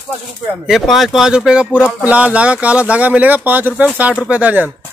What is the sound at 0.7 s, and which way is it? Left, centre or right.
Speech, centre.